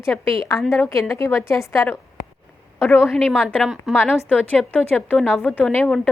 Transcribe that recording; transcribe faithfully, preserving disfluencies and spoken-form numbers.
చెప్పి అందరూ కిందకి వచ్చేస్తారు. రోహిణి మాత్రం మనోజ్తో చెప్తూ చెప్తూ నవ్వుతూనే ఉంటుంది.